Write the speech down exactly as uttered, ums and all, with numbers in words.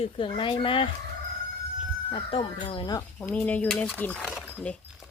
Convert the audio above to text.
ซื้อเครื่องในมา มาต้มพี่น้องเอ้ยเนาะผมมีแนวอยู่แนวกินเด้.